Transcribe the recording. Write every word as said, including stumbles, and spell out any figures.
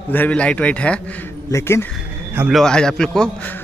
उधर भी light white है, लेकिन हम लोग आज आप लोग को।